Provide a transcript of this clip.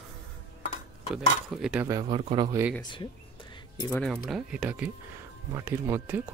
তো দেখো, এটা ব্যবহার করা হয়ে গেছে। এবারে আমরা এটাকে মাটির মধ্যে।